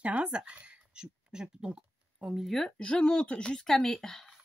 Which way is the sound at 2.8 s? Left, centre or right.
Centre.